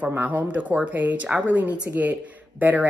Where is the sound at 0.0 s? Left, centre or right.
Right.